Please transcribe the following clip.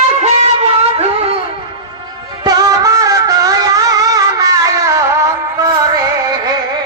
বধূ তোমার দয়া নাই অন্তরে।